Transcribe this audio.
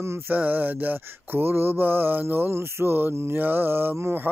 Feda, kurban olsun ya Muhammed.